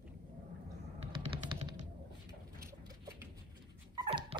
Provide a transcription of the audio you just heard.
(no speech)